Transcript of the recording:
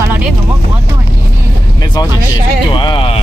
Nên sao chỉ chỉ chuột.